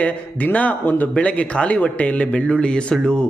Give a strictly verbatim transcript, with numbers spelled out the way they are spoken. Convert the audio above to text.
ದಿನ ಒಂದು ಬೆಳಗ್ಗೆ ಖಾಲಿ ಹೊಟ್ಟೆಯಲ್ಲಿ ಬೆಳ್ಳುಳ್ಳಿ ಎಸಳು.